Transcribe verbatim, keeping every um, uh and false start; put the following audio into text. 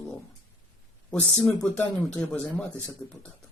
Ось цими питаннями треба займатися депутатам.